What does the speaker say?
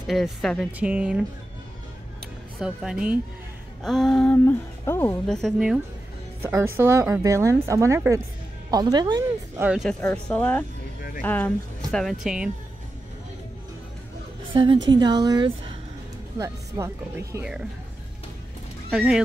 Is 17. So funny. Oh, this is new. It's Ursula or villains. I wonder if it's all the villains or just Ursula. 17. $17. Let's walk over here. Okay,